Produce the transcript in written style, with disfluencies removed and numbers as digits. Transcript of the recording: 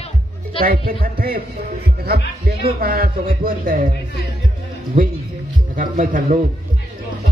ใจเพชรทันเทพนะครับเลี้ยงลูกมาส่งให้เพื่อนแต่ วิ่งนะครับไม่ทันลูก